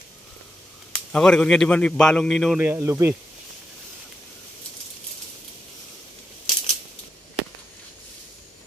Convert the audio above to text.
Ako rin, kun nga di man balong ni Nonoy, lubi.